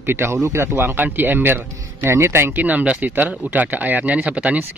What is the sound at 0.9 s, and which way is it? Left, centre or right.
Speech, right.